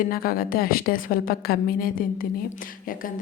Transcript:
ತಿನ್ನೋಕ್ಕಾಗತ್ತೆ ಅಷ್ಟೇ, ಸ್ವಲ್ಪ ಕಮ್ಮಿನೇ ತಿಂತೀನಿ. ಯಾಕಂದರೆ.